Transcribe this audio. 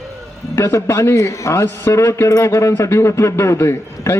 त्याचं पाणी आज सर्व केडगावकरांसाठी उपलब्ध होतंय. काही.